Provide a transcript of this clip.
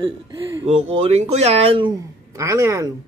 Kukunin ko yan. Ano yan?